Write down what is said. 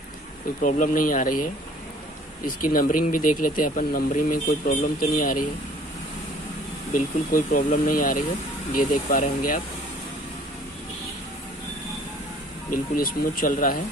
कोई प्रॉब्लम नहीं आ रही है। इसकी नंबरिंग भी देख लेते हैं अपन, नंबरिंग में कोई प्रॉब्लम तो नहीं आ रही है, बिल्कुल कोई प्रॉब्लम नहीं आ रही है। ये देख पा रहे होंगे आप, बिल्कुल स्मूथ चल रहा है।